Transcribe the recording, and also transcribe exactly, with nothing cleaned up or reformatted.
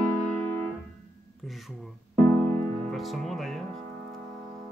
Que je joue en renversement d'ailleurs.